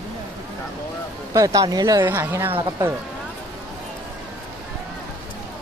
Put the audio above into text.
เปิดตอนนี้เลยหาที่นั่งแล้วก็เปิด